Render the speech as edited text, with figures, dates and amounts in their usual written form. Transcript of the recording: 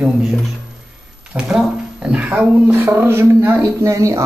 بجوج. اتفقنا؟ نحاول نخرج منها 2 a.